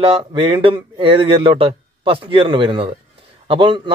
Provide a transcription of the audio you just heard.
വീണ്ടും ഏത് ഗിയറിലോട്ട്? ഫസ്റ്റ് ഗിയറിന് വരുന്നത്. അപ്പോൾ